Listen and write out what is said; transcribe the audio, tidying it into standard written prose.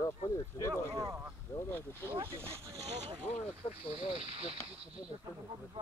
Ja polijećem odavde, ja odavde polijećem. Ovo je trčao, znaš, kod mene.